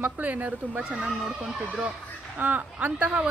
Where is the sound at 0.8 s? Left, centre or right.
Centre.